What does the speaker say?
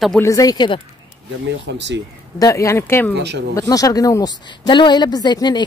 طب واللي زي كده؟ ده 150. ده يعني بكام؟ 12 ونص. ب 12 جنيه ونص. ده اللي هو يلبس زي 2.